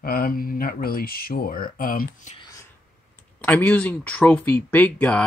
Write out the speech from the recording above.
I'm not really sure. I'm using Trophy Big Guy.